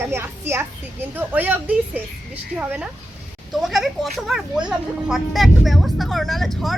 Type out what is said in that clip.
আমি আসছি আসছি, কিন্তু ওই অবধিই শেষ, বৃষ্টি হবে না। তোমাকে আমি কতবার বললাম যে ঘরটা একটু ব্যবস্থা করো, নাহলে ঝড়।